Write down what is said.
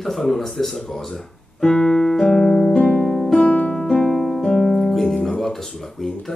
Fanno la stessa cosa. Quindi una volta sulla quinta.